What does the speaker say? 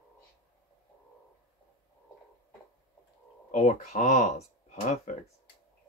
Oh, a card. Perfect.